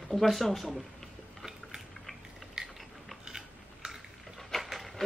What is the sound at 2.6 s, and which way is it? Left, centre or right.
Biting, centre.